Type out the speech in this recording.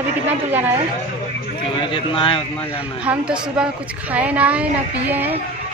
अभी कितना दूर जाना है? जितना है उतना जाना है। हम तो सुबह कुछ खाए ना है ना पिए हैं।